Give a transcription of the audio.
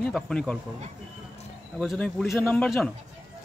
নিয়ে তখনই কল করবো। বলছে তুমি পুলিশের নাম্বার জানো?